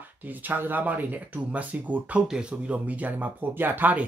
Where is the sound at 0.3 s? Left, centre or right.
Right.